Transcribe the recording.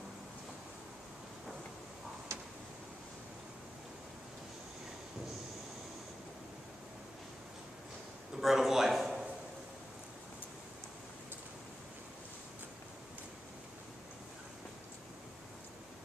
The bread of life.